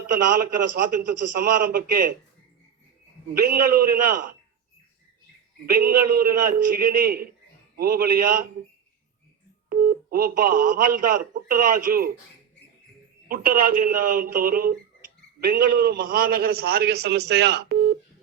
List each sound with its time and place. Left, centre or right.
0.1 s speech: right
3.4 s speech: right
5.6 s speech: right
9.6 s speech: right
13.2 s speech: right